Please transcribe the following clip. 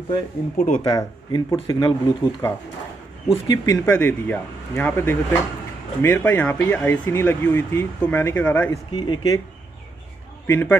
पे इनपुट होता है, इनपुट सिग्नल ब्लूटूथ का, उसकी पिन पे दे दिया। यहाँ पे देख सकते हैं मेरे पास यहाँ पे ये आईसी नहीं लगी हुई थी, तो मैंने क्या करा, इसकी एक एक पिन पे।